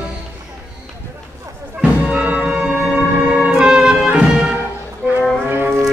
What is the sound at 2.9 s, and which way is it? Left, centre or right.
Music, centre.